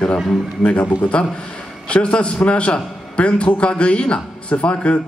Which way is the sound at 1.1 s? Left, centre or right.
Left.